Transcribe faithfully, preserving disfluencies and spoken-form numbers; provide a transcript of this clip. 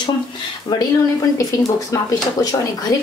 છો, વડીલોને પણ ટિફિન બોક્સમાં આપી શકો છો અને ઘરે.